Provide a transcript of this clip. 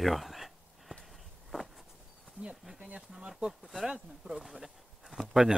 Нет, мы, конечно, морковку-то разную пробовали. Ну, понятно.